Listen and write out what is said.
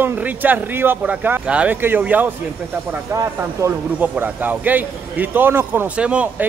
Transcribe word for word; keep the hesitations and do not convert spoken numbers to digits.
Richard Riva por acá. Cada vez que yo viajo siempre está por acá, están todos los grupos por acá, ¿ok? Y todos nos conocemos.